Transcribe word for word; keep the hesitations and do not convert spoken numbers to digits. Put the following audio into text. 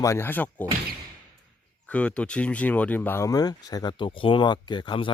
많이 하셨고 그 또 진심 어린 마음을 제가 또 고맙게 감사.